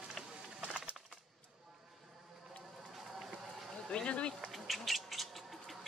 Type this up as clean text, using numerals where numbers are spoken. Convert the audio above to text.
ទៅវិញទៅវិញ។